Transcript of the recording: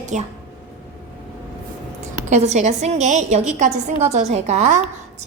할게요. 그래서 제가 쓴 게 여기까지 쓴 거죠, 제가.